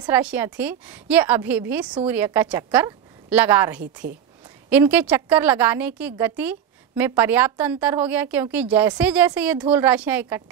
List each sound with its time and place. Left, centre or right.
0.0 s a woman's voice: centre
4.0 s speech: right
4.6 s a woman's voice: centre